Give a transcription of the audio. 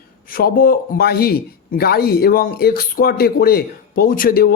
শববাহী গাড়ি এবং এসকর্টে করে পৌঁছে দেওয়া।